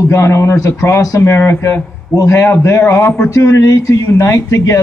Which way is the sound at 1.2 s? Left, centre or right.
Left.